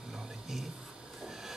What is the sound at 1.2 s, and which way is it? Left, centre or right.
Train, centre.